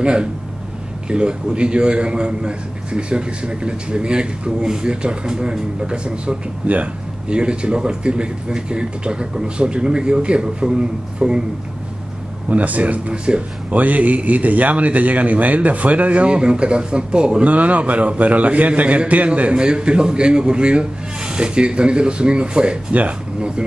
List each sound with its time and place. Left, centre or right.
0.0 s a man's voice: right
12.4 s speech: right
13.1 s a man's voice: right
13.7 s speech: right
17.5 s a man's voice: right